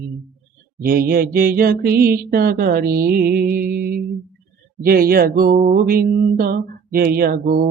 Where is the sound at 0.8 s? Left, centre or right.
Right.